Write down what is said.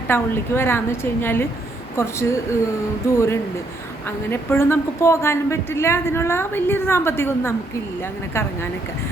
ടൗണിലേക്ക് വരാമെന്ന് വെച്ച് കഴിഞ്ഞാൽ കുറച്ച് ദൂരമുണ്ട്. അങ്ങനെ എപ്പോഴും നമുക്ക് പോകാനും പറ്റില്ല, അതിനുള്ള വലിയൊരു സാമ്പത്തികമൊന്നും നമുക്കില്ല അങ്ങനെ കറങ്ങാനൊക്കെ.